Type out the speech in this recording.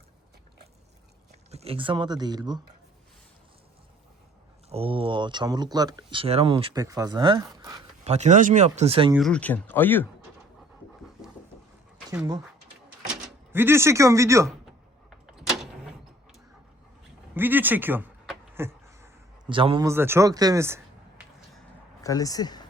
Pek egzama da değil bu. Oo, çamurluklar işe yaramamış pek fazla ha. Patinaj mı yaptın sen yürürken? Ayı. Kim bu? Video çekiyorum, video. Video çekiyorum. Camımız da çok temiz. Kalesi.